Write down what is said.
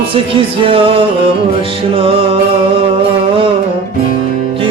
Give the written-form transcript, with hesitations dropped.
18 yaşına.